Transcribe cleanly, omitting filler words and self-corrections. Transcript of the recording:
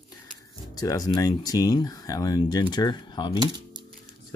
2019 Allen and Ginter Hobby.